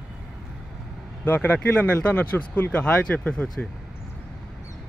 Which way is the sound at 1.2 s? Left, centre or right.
Left.